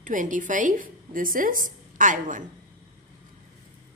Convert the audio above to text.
25. This is I1.